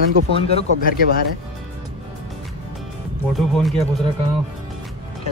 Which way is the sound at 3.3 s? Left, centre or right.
Centre.